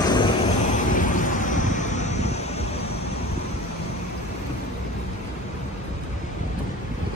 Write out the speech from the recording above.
(no speech)